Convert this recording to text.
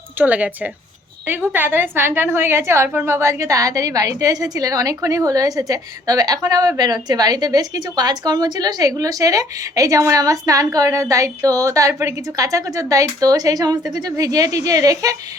চলে গেছে। এই খুব তাড়াতাড়ি স্নান টান হয়ে গেছে। অর্পণ বাবা আজকে তাড়াতাড়ি বাড়িতে এসেছিলেন, অনেকক্ষণই হলো এসেছে, তবে এখন আবার বেরোচ্ছে। বাড়িতে বেশ কিছু কাজকর্ম ছিল, সেগুলো সেরে, এই যেমন আমার স্নান করানোর দায়িত্ব, তারপরে কিছু কাচাকুচোর দায়িত্ব, সেই সমস্ত কিছু ভিজিয়ে টিজিয়ে রেখে।